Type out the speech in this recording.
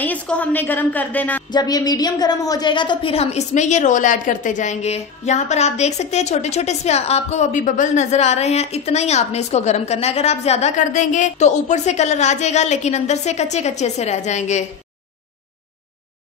इसको हमने गर्म कर देना। जब ये मीडियम गर्म हो जाएगा तो फिर हम इसमें ये रोल ऐड करते जाएंगे। यहाँ पर आप देख सकते हैं छोटे छोटे से आपको अभी बबल नजर आ रहे हैं, इतना ही आपने इसको गर्म करना है। अगर आप ज्यादा कर देंगे तो ऊपर से कलर आ जाएगा लेकिन अंदर से कच्चे कच्चे से रह जाएंगे।